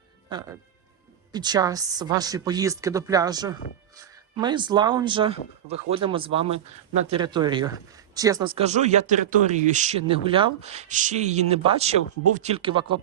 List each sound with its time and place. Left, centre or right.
1.3 s speech: centre